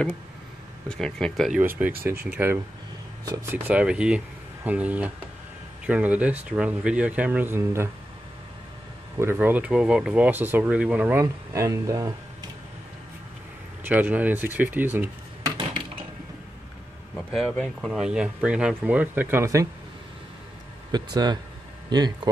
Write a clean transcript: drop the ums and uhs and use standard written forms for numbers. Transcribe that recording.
I'm just going to connect that USB extension cable so it sits over here on the corner of the desk to run the video cameras and whatever other 12 volt devices I really want to run, and charging 18650s and my power bank when I bring it home from work, that kind of thing. But yeah, quite.